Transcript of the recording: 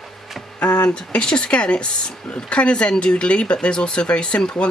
And it's just, again, it's kind of Zendoodly, but there's also very simple ones.